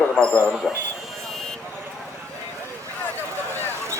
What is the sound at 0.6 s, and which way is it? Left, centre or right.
Speech, centre.